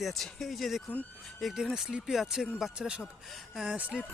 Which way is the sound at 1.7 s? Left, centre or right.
Centre.